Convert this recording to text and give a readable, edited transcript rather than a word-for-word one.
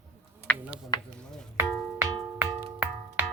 என்ன பண்ணுறதுமா?